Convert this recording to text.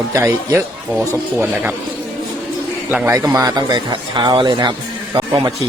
นใจเยอะพอสมควรนะครับ หลั่งไหลก็มาตั้งแต่เช้าเลยนะครับ ก็มาฉี